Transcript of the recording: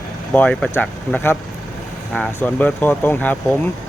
บอยประจักษ์นะครับ ส่วนเบอร์โทรตรงหาผม